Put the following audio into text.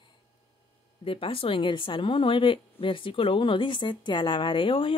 De paso, en el Salmo 9, versículo 1 dice: Te alabaré, oh